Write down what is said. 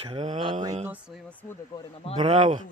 Tako je, i to su ima svuda gore na Bravo.